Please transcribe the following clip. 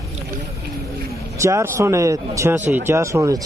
486, 400.